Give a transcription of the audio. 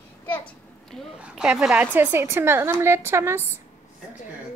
Dertil. Kan jeg få dig til at se til maden om lidt, Thomas?